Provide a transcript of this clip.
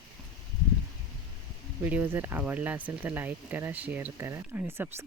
Video जर आवडला असेल तर लाईक करा, शेअर करा आणि सबस्क्राईब.